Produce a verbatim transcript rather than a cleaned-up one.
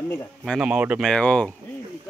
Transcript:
Mena maũndũ mega ũũ.